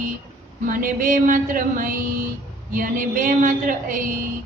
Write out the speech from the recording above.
મને બે માત્ર મય, યને બે માત્ર ઐ.